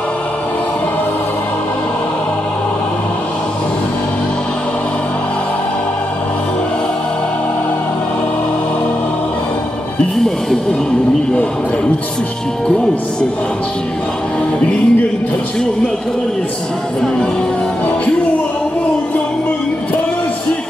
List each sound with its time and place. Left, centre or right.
12.6 s speech: left
14.6 s music: left